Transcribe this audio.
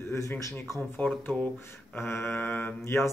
Zwiększenie komfortu jazdy.